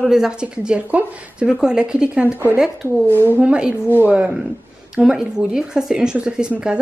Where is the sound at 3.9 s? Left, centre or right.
Right.